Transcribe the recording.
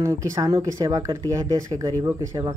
किसानों की सेवा करती है, देश के गरीबों की सेवा।